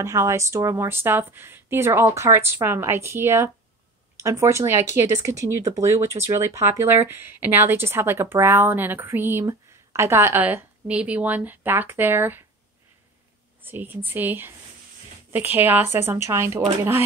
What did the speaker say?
On how I store more stuff. These are all carts from IKEA. Unfortunately, IKEA discontinued the blue, which was really popular, and now they just have like a brown and a cream. I got a navy one back there, so you can see the chaos as I'm trying to organize.